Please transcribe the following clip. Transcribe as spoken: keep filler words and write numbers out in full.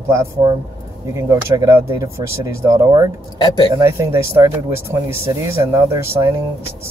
Platform. You can go check it out, data for cities dot org. Epic. And I think they started with twenty cities, and now they're signing.